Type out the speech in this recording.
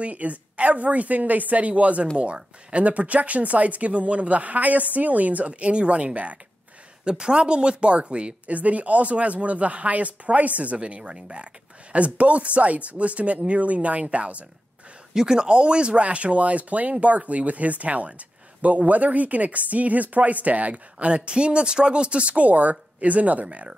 Is everything they said he was and more, and the projection sites give him one of the highest ceilings of any running back. The problem with Barkley is that he also has one of the highest prices of any running back, as both sites list him at nearly 9,000. You can always rationalize playing Barkley with his talent, but whether he can exceed his price tag on a team that struggles to score is another matter.